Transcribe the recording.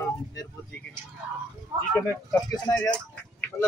मेरे को GK. GK में कस के सुनाई यार। मतलब।